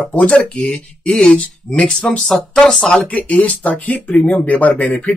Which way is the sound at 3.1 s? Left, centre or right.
Left.